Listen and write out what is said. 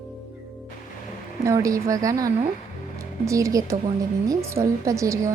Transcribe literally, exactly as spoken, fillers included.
ನೋಡಿ, ಇವಾಗ ನಾನು ಜೀರಿಗೆ ತೊಗೊಂಡಿದ್ದೀನಿ. ಸ್ವಲ್ಪ ಜೀರಿಗೆ.